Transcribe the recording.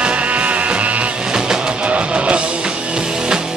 (no speech)